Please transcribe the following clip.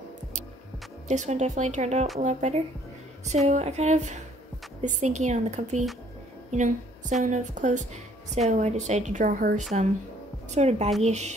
This one definitely turned out a lot better. So I kind of was thinking on the comfy, you know, zone of clothes. So I decided to draw her some sort of baggish.